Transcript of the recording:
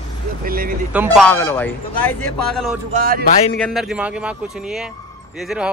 तुम पागल हो भाई। तो गाइस ये पागल हो चुका है भाई, इनके अंदर दिमाग कुछ नहीं है, ये सिर्फ।